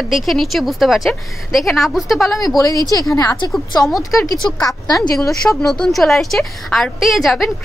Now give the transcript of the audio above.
দেখে নিশ্চয়ই বুঝতে পারছেন, দেখে না বুঝতে পারলে আমি বলে দিচ্ছি। এখানে আছে খুব চমৎকার কিছু কাপ্তান, যেগুলো সব নতুন চলে আসছে আর পেয়ে যাবেন।